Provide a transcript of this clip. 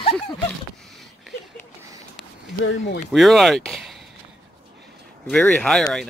Very moist. We are like very high right